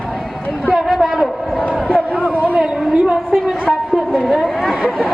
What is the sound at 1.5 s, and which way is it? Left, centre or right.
Speech, left.